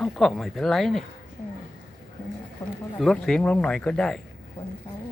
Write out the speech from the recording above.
ก็ไม่เป็นไรนี่ เออ คนเขา ลดเสียงลงหน่อยก็ได้ คนเขา